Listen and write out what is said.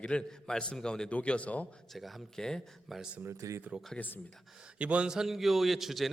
말씀 가운데 녹여서 제가 함께 말씀을 드리도록 하겠습니다. 이번 선교의 주제는